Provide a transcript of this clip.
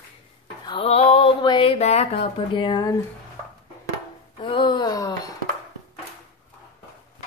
All the way back up again. Oh.